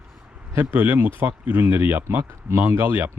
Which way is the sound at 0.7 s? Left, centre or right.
Right.